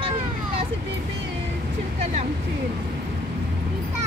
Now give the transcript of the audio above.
Tahimik kasi, baby. Chill ka lang, chill.